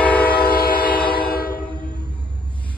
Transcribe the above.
(no speech)